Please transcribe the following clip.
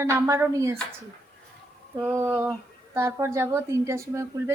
নাম্বারও নিয়ে এসেছি। তো তারপর যাব, 3টার সময় খুলবে।